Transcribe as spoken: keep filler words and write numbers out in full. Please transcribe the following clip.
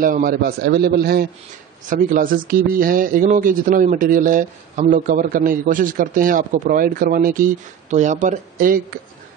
हमारे पास अवेलेबल हैं, सभी क्लासेस की भी हैं। इग्नू के जितना भी मटेरियल है हम लोग कवर करने की कोशिश करते हैं आपको प्रोवाइड करवाने की। तो यहाँ पर एक।